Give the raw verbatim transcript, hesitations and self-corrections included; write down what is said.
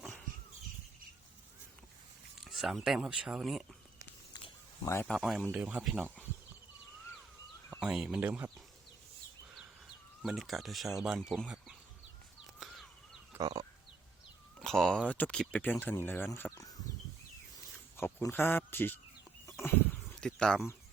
สามแต้มครับเช้านี้ ไม้ปลาอ้อยเหมือนเดิมครับพี่น้อง อ้อยเหมือนเดิมครับ บรรยากาศเช้าบ้านผมครับ ก็ ขอจบคลิปไปเพียงเท่านี้แล้วกันครับ ขอบคุณครับที่ ติดตาม